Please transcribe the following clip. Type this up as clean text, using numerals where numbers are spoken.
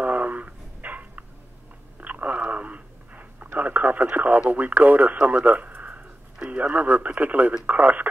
Not a conference call, but we'd go to some of the I remember particularly the cross.